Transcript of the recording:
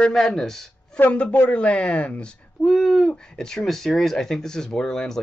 And Madness from the Borderlands! Woo! It's from a series. I think this is Borderlands.